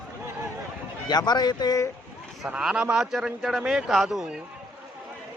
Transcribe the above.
ఎవరైతే స్నానమాచరించడమే కాదు,